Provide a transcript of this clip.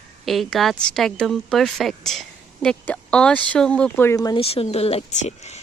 এই গাছটা একদম পারফেক্ট, দেখতে অসম্ভব পরিমাণে সুন্দর লাগছে।